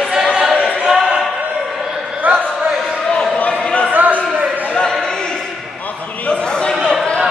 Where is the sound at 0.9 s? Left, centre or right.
Centre.